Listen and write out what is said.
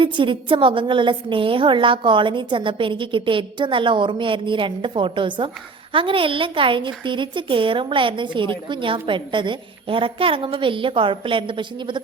ചിരിച്ച മുഖങ്ങളുള്ള സ്നേഹമുള്ള ആ കോളനി ചെന്നപ്പോൾ എനിക്ക് കിട്ടിയ ഏറ്റവും നല്ല ഓർമ്മയായിരുന്നു ഈ രണ്ട് ഫോട്ടോസും. അങ്ങനെ എല്ലാം കഴിഞ്ഞ് തിരിച്ച് കയറുമ്പോഴായിരുന്നു ശരിക്കും ഞാൻ പെട്ടത്. ഇറക്കം ഇറങ്ങുമ്പോൾ വലിയ കുഴപ്പമില്ലായിരുന്നു. പക്ഷെ ഇനിയിപ്പോൾ ഇത്